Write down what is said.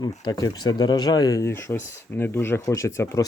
Ну, так як все дорожає і щось не дуже хочеться просто.